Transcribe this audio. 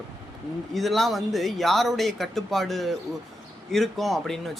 இதெல்லாம் வந்து யாருடைய கட்டுப்பாடு இருக்கும் அப்படின்னு.